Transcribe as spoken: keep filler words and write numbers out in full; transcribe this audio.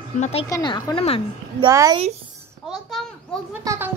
Matay ka na. Ako naman. Guys. O, wag kang, wag mo tatanggalin.